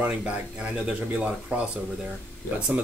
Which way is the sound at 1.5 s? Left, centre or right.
Centre.